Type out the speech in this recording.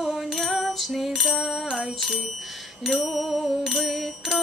Сонячний зайчик любив.